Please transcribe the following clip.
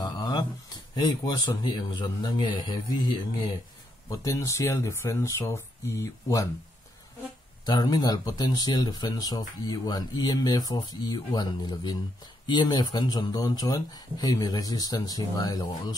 A hei question hi eng zawn na nge? Heavy hi enge? Potential difference of E1, terminal potential difference of E1, EMF of E1 ni lovin. EMF kan zawn dawn chuan hei mi resistance hi ngai lo.